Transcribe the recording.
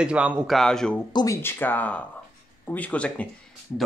Teď vám ukážu Kubíčka. Kubíčko, řekni.